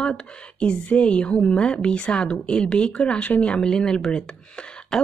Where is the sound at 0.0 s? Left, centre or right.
Centre.